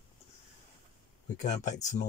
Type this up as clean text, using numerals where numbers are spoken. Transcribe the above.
We're going back to